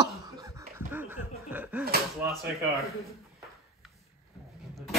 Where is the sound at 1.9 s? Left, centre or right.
Right.